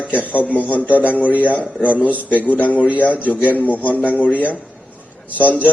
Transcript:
কেশৱ মহন্ত ডাঙৰীয়া, ৰণোজ পেগু ডাঙৰীয়া, যোগেন মোহন ডাঙৰীয়া, সঞ্জয়।